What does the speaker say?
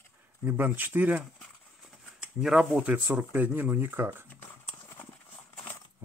Mi Band 4 не работает 45 дней, ну никак.